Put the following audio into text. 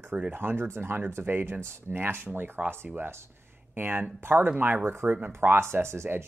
Recruited hundreds and hundreds of agents nationally across the U.S. And part of my recruitment process is